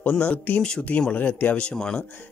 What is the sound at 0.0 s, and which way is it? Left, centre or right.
Speech, left.